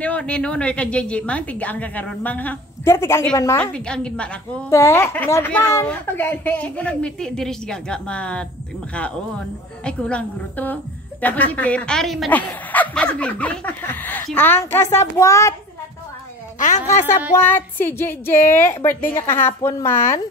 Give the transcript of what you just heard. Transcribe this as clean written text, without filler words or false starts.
Ni Nonoy ka JJ mang tigaan ka karon mang ha. Pero tigaan gid man ma? Tigaan gid man ako. Te, man. Siguro nagmiti diri si Gaga makaon. Ay kulang guro to. Tapos si Pep, ari man ni kasi bibi. Ang kasabwat. Ang kasabwat si JJ, birthday niya kahapon man.